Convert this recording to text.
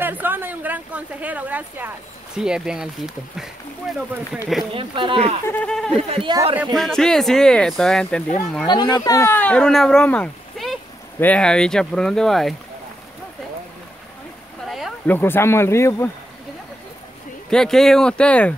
Persona y un gran consejero, gracias. Sí, es bien altito. Bueno, perfecto. Bien para Jorge. Sí, sí, todavía entendimos. Era una broma. Sí. Deja, bicha, ¿por dónde va? No sé. ¿Para allá? Lo cruzamos el río, pues. Sí. ¿Qué dijeron ustedes?